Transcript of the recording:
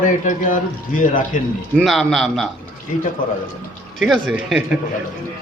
এটাকে আর ধুয়ে রাখেননি। না না না, এইটা করা যাবে না। ঠিক আছে। করা যাবে না।